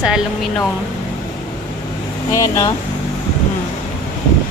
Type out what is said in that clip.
Sa aluminum. Ayan, oh.